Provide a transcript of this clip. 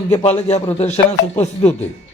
पालक या प्रदर्शनास उपस्थित होते.